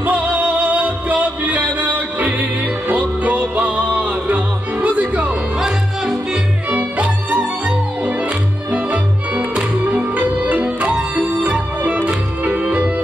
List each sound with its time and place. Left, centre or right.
0.0 s music: right
5.6 s music: centre
6.7 s music: right